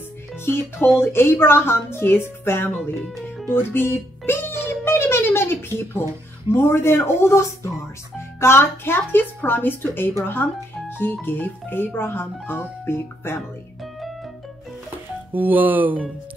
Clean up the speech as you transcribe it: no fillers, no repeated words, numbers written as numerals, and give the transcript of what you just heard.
He told Abraham his family would be big, many, many, many people, more than all the stars. God kept his promise to Abraham. He gave Abraham a big family. Whoa.